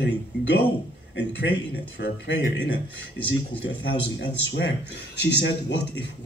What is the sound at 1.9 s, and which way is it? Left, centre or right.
Speech, left.